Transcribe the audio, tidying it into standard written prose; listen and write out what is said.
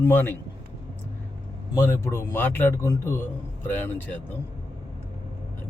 Morning. మనం ఇప్పుడు మాట్లాడుకుంటూ ప్రయాణం చేద్దాం.